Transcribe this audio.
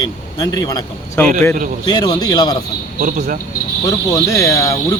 நன்றி, வணக்கம். சார், உங்க பேர்? பேர் வந்து இளவரசன். பொறுப்பு சார்? பொறுப்பு வந்து.